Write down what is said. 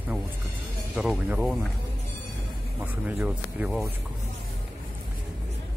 Улочка. Дорога неровная. Машина идет в перевалочку.